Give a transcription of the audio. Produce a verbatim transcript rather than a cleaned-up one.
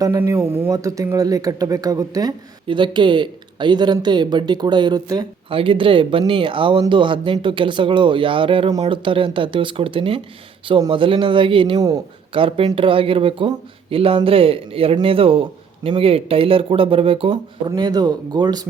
ನೀವು ಮೂವತ್ತು ತಿಂಗಳಲ್ಲಿ ಕಟ್ಟಬೇಕಾಗುತ್ತೆ. ಇದಕ್ಕೆ ಐದರಂತೆ ಬಡ್ಡಿ ಕೂಡ ಇರುತ್ತೆ. ಹಾಗಿದ್ರೆ ಬನ್ನಿ, ಆ ಒಂದು ಹದಿನೆಂಟು ಕೆಲಸಗಳು ಯಾರ್ಯಾರು ಮಾಡುತ್ತಾರೆ ಅಂತ ತಿಳಿಸ್ಕೊಡ್ತೀನಿ. ಸೊ ಮೊದಲನೇದಾಗಿ ನೀವು ಕಾರ್ಪೆಂಟರ್ ಆಗಿರಬೇಕು, ಇಲ್ಲ ಅಂದರೆ ಎರಡನೇದು ನಿಮಗೆ ಟೈಲರ್ ಕೂಡ ಬರಬೇಕು, ಮೂರನೇದು ಗೋಲ್ಡ್.